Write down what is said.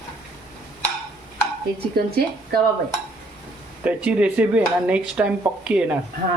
हे चिकनचे कबाब आहे. त्याची रेसिपी आहे ना, नेक्स्ट टाइम पक्की येणार. हा.